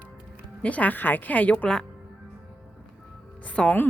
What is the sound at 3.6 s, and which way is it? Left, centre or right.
Speech, centre.